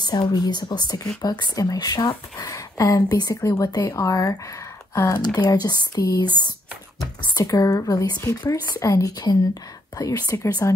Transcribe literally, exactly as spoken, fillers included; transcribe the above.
Sell reusable sticker books in my shop, and basically what they are, um, they are just these sticker release papers, and you can put your stickers on.